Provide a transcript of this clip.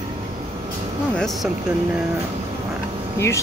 Oh, that's something usually.